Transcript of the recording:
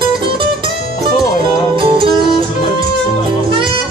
Ach so, ja.